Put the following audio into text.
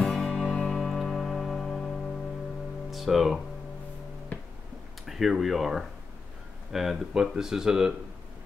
So here we are, and what this is a